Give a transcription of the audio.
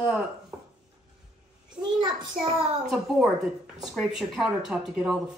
Clean up show. It's a board that scrapes your countertop to get all the